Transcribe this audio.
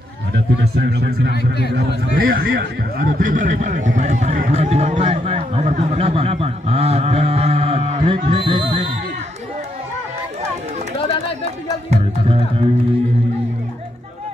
Ada tugas saya melakukan serang nomor 8 Ria beradu dribble dibayar pada dua pemain nomor 8 ada Deng terjadi.